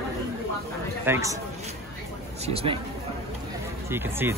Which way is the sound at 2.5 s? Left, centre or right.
Centre.